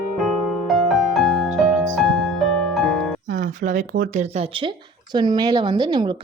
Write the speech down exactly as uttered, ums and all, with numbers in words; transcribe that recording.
So friends, ஃபுல்லாகவே கோர்த்து எடுத்தாச்சு. ஸோ மேலே வந்து உங்களுக்கு.